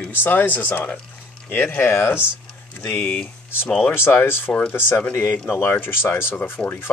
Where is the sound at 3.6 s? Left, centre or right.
Left.